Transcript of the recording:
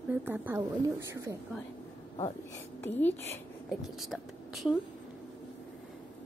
Meu tapa-olho, deixa eu ver agora. Ó, Stitch, daqui de tapetinho.